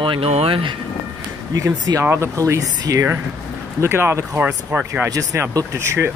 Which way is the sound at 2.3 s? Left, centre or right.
Right.